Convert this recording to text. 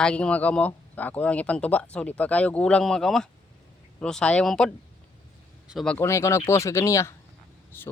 Saging, mga kauma. So ako lang ipantuba. So di pa kayo gulang, mga kauma. Pero sayang man pod. So bago na ikaw nagpost kaganiya.